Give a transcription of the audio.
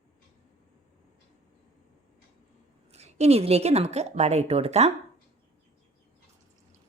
ഇനി ഇതിലേക്ക് നമുക്ക് വട ഇട്ട് കൊടുക്കാം.